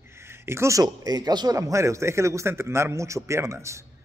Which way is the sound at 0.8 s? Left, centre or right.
Right.